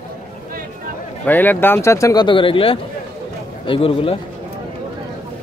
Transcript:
ভাই এর দাম চাচ্ছেন কত করে এগুলো, এই গরুগুলো?